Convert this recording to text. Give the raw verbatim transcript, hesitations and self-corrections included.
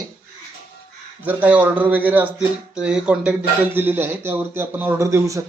जर काही ऑर्डर वगैरे असतील तर हे कॉन्टॅक्ट डिटेल दिलेले आहे, त्यावरती आपण ऑर्डर देऊ शकता.